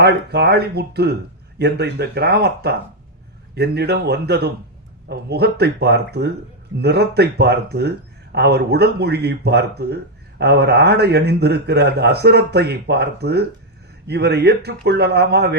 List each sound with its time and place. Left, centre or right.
0.0 s speech: right